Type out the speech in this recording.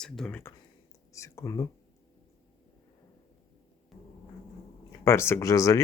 Цей домик. Секунду. Персик вже заліз.